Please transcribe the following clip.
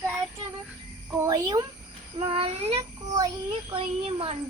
കോയും നല്ല കൊഴിഞ്ഞ് കൊഴിഞ്ഞ് മണ്ട.